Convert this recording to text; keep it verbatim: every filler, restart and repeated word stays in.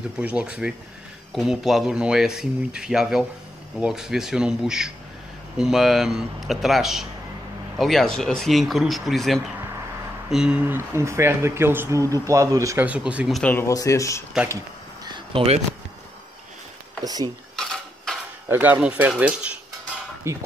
Depois logo se vê, como o Pladur não é assim muito fiável, logo se vê se eu não bucho uma atrás. Aliás, assim em cruz, por exemplo, um, um ferro daqueles do, do Pladur. Deixa eu ver se eu consigo mostrar a vocês. Está aqui. Estão a ver? Assim. Agarro num ferro destes e